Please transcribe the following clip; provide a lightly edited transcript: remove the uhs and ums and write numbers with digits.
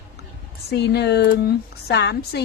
41 34